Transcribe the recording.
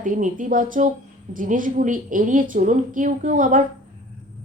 নেতিবাচক জিনিসগুলি এড়িয়ে চলুন। কেউ কেউ আবার।